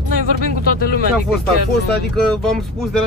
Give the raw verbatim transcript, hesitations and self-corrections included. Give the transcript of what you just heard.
Noi vorbim cu toată lumea, adică Ce a fost, a fost, chiar nu... adică v-am spus de la